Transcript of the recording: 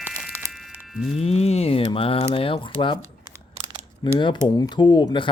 นี่มาแล้วครับ เนื้อผงธูปนะค